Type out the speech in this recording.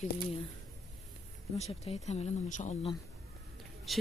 كبيرة، القماشة بتاعتها ملانة ما شاء الله.